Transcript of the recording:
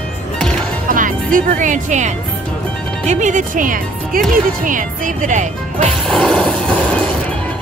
Come on, super grand chance. Give me the chance. Give me the chance. Save the day. Quick.